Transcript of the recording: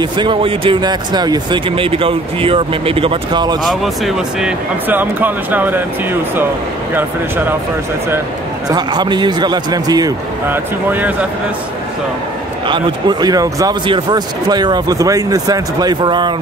You think about what you do next now? You're thinking maybe go to Europe, maybe go back to college? We'll see, we'll see. I'm in college now at MTU, so I gotta finish that out first, I'd say. So how many years you got left in MTU? 2 more years after this, so. And, you know, because obviously you're the first player of Lithuanian descent to play for Ireland.